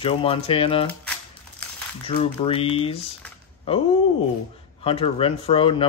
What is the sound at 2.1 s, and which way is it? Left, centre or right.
Speech, left.